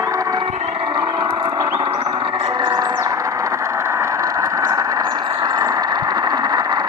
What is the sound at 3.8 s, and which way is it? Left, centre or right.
Vehicle, right.